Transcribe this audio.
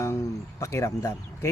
pakiramdam. Okay?